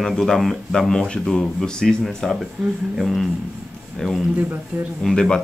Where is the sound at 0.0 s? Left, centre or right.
Centre.